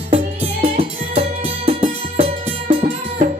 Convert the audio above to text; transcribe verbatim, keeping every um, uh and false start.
ये।